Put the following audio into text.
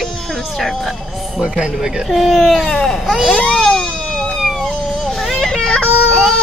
From Starbucks. What kind do I get?